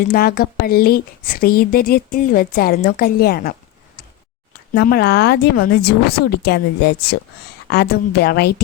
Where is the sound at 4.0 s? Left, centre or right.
Left.